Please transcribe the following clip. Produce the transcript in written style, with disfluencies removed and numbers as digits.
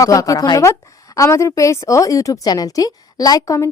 দোয়া করা হয়। ধন্যবাদ। আমাদের পেজ ও ইউটিউব চ্যানেলটি লাইক, কমেন্ট।